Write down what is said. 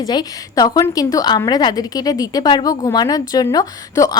যাই, তখন কিন্তু আমরা তাদেরকে এটা দিতে পারবো ঘুমানোর জন্য। তো।